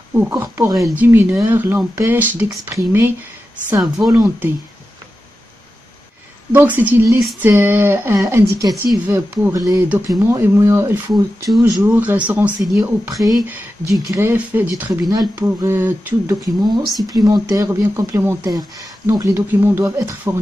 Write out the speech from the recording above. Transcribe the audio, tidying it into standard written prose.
Ou corporelle du mineur l'empêche d'exprimer sa volonté. Donc c'est une liste indicative pour les documents et il faut toujours se renseigner auprès du greffe du tribunal pour tout document supplémentaire ou bien complémentaire. Donc les documents doivent être fournis.